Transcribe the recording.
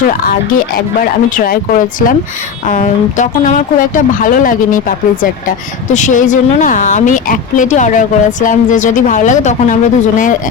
আগে একবার আমি ট্রাই করেছিলাম, তখন আমার খুব একটা ভালো লাগেনি পাপড়ি চাটটা। তো সেই জন্য না আমি এক প্লেটই অর্ডার করেছিলাম যে যদি ভালো লাগে তখন আমরা দুজনে।